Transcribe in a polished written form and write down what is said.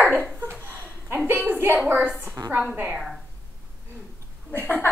And things get worse from there.